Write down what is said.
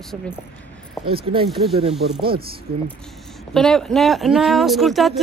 Să vin. Ai zis că n-ai încredere în bărbați, că Păi n-ai ascultat.